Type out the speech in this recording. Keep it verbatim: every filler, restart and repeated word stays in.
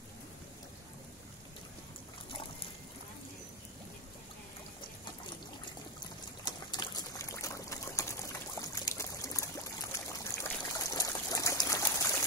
(no speech)